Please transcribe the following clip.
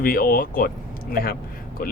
วิดีโอก็กดนะครับ กด